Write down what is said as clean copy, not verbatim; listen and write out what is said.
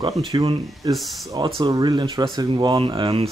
Forgotten Tune is also a really interesting one, and